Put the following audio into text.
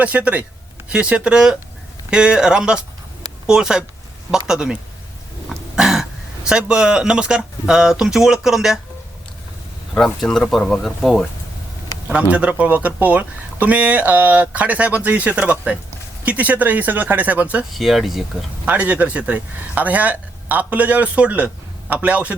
क्षेत्र आहे, हे क्षेत्र हे रामदास पोळ साहेब बघता तुम्ही. साहेब, नमस्कार. तुमची ओळख करून द्या. रामचंद्र प्रभाकर पवळ. रामचंद्र प्रभाकर पोळ. तुम्ही खाडे साहेबांचं ही क्षेत्र बघताय. किती क्षेत्र आहे ही सगळं खाडे साहेबांचं? ही 2.5 एकर. 2.5 एकर क्षेत्र आहे. आता ह्या आपलं ज्यावेळेस सोडलं आपले औषध.